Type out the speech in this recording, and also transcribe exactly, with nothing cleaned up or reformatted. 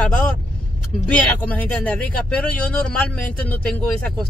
Salvador. Viera cómo se sienten de rica, pero yo normalmente no tengo esa costumbre.